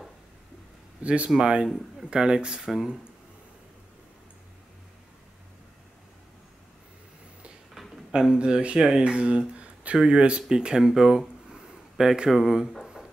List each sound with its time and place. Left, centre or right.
1.0 s speech: right; by 3.0 s centre
7.7 s a sound: centre
8.1 s speech: centre